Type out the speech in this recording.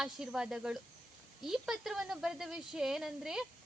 ಆಶೀರ್ವಾದಗಳು. ಈ ಪತ್ರವನ್ನು ಬರೆದ ವಿಷಯ ಏನಂದ್ರೆ,